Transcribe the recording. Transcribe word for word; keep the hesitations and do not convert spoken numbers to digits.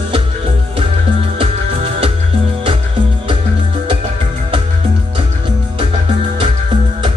(no speech)